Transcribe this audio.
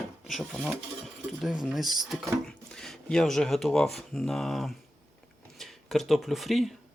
щоб воно туди вниз стикало. Я вже готував на картоплю фрі.